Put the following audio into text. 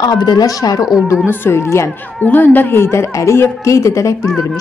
Abidələr şəhəri olduğunu söyləyən Ulu Öndər Heydər Əliyev qeyd edərək bildirmişdir.